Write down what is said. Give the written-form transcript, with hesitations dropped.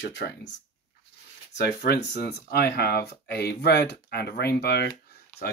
Your trains. So for instance, I have a red and a rainbow. So I